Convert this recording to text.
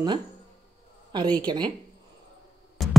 ഒന്ന് അറിയിക്കണേ.